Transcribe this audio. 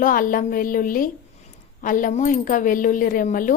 అల్లము ఇంకా వెల్లుల్లి రెమ్మలు.